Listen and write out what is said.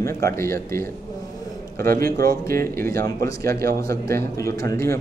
में काटी जाती है। रबी क्रॉप के एग्जाम्पल्स क्या क्या हो सकते हैं? तो जो ठंडी में।